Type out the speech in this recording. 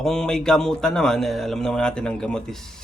Kung may gamutan naman, eh, alam naman natin ang gamot is